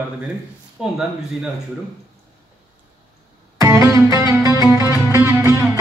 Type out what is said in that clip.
Vardı benim. Ondan müziğini açıyorum.